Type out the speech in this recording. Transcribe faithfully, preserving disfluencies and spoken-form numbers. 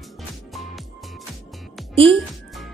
Y